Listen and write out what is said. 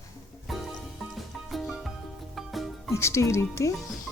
Next ಈ ರೀತಿ.